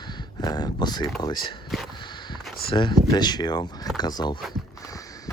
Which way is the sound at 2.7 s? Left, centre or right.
Centre.